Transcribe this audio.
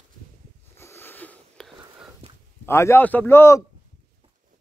आ जाओ सब लोग।